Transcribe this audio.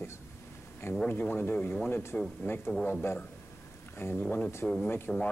And what did you want to do? You wanted to make the world better. And you wanted to make your mark.